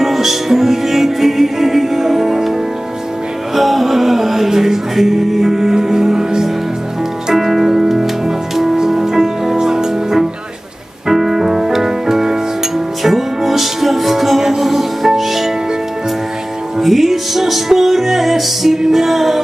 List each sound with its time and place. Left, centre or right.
0.0 s music: centre
3.5 s music: centre; by 9.8 s right
11.1 s music: centre
16.8 s music: centre